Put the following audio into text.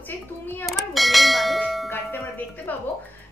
তুমি আমার মনের মানুষ গানটা আমরা দেখতে পাবো।